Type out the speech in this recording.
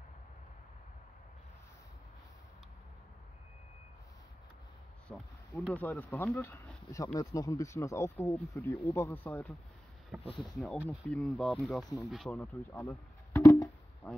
So, Unterseite ist behandelt. Ich habe mir jetzt noch ein bisschen was aufgehoben für die obere Seite. Da sitzen ja auch noch Bienen, Wabengassen und die sollen natürlich alle